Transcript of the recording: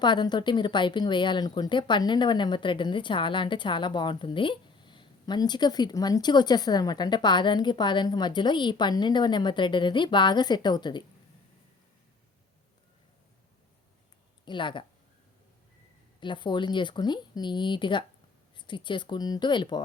పాదంతో మీరు piping వేయాలనుకుంటే 12వ number thread అనేది చాలా అంటే చాలా బాగుంటుంది. మంచిగా వచ్చేస్తుంది అనమాట. అంటే పాదానికి పాదానికి మధ్యలో ఈ 12వ నెంబర్ థ్రెడ్ అనేది బాగా సెట్ అవుతుంది. ఇలాగా ఇలా ఫోల్డింగ్ చేసుకుని నీట్గా స్టిచ్ చేసుకుంటూ వెళ్ళిపోవాలి.